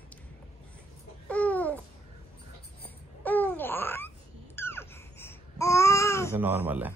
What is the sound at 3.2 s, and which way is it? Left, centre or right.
Babbling, centre.